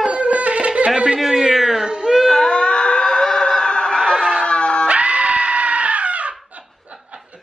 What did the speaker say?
Happy New Year!